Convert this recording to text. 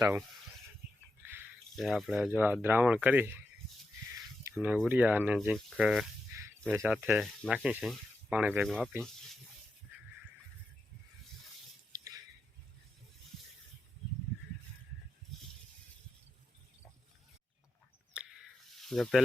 બતાવું. એ આપણે જો આ દ્રાવણ કરી અને ઉરિયા અને ઝીંક બે સાથે નાખી છે, પાણી ભેગું આપી. જો.